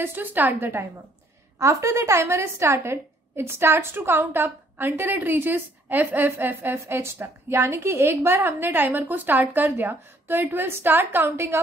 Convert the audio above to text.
Is to start the timer. After the timer is started, it starts to count up until it reaches FFFFH तक। यानी कि एक बार हमने timer को start कर दिया तो it will start counting up.